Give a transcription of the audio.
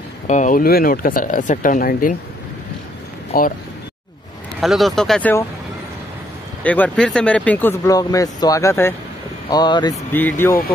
उल्वे note का sector 19। और hello दोस्तों, कैसे हो? एक बार फिर से मेरे पिंकूस ब्लॉग में स्वागत है। और इस वीडियो को